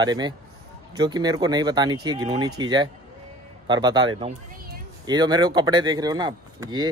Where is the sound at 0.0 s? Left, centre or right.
Centre.